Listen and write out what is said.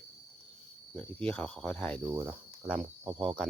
เนี่ยที่พี่เขาถ่ายดูเนาะลำพอๆกัน